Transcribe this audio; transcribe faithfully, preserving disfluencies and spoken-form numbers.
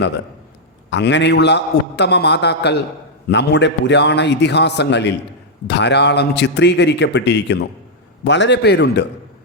അങ്ങനെയുള്ള ഉത്തമ മാതാക്കൾ നമ്മുടെ പുരാണ ഇതിഹാസങ്ങളിൽ ധാരാളം ചിത്രീകരിക്കപ്പെട്ടിരിക്കുന്നു. വളരെ പേരുണ്ട്.